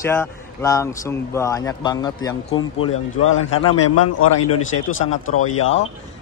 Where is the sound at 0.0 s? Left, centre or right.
Centre.